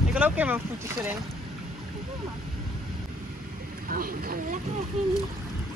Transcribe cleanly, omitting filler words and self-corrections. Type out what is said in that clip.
Ik wil ook even mijn voetjes erin. Oh, ik kan lekker in.